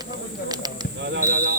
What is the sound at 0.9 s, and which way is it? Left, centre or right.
Speech, right.